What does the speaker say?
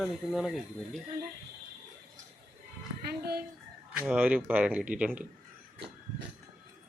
നിൽക്കുന്നതാണ് കഴിക്കുന്നില്ലേ? ആ ഒരു പഴം കിട്ടിയിട്ടുണ്ട്.